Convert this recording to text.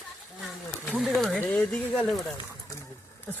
কোন দিকে গেল রে? এদিকে গেলে ওটা।